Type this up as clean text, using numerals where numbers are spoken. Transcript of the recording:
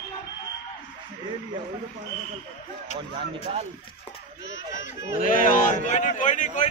और जान निकाल। अरे यार कोई नहीं कोई नहीं कोई।